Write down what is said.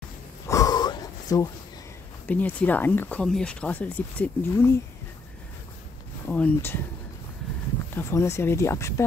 So, bin jetzt wieder angekommen hier, Straße des 17. Juni. Und da vorne ist ja wieder die Absperrung.